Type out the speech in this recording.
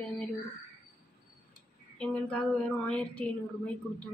மாதிரி வரும். எங்களுக்காக வெறும் 1500 ரூபாய்க்கு கொடுத்தாங்க.